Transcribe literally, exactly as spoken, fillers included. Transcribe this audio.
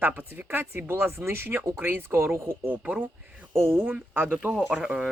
Пацифікації була знищення українського руху опору О У Н, а до того.